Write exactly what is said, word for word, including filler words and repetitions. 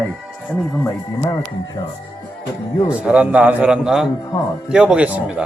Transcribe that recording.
And even made the American charts. But the Eurovision 살았나 안 살았나 would prove hard to 띄워보겠습니다.